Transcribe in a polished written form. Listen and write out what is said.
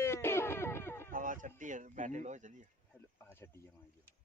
हवा छड्डी है, बैटरी लो चली। हेलो, आ छड्डी है माई।